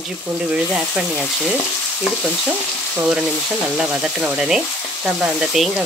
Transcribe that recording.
இஞ்சி பூண்டு விழுது ஆட் பண்ணியாச்சு. இது கொஞ்சம் ஒரு நிமிஷம் நல்லா வதக்கின உடனே நம்ம அந்த தேங்காய்.